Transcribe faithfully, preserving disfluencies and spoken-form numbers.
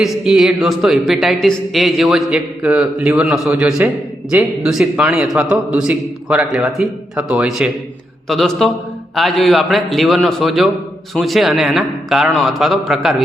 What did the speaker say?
ઈ એ દોસ્તો હિપેટાઇટિસ એ જેવો જ એક લીવરનો સોજો છે, જે દૂષિત પાણી અથવા તો દૂષિત ખોરાક લેવાથી થતો હોય છે. તો દોસ્તો, આ જોયું આપણે લીવરનો સોજો શું છે અને એના કારણો અથવા તો પ્રકાર.